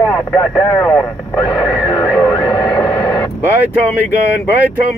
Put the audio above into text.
Got down. Bye, Tommy Gun. Bye, Tommy.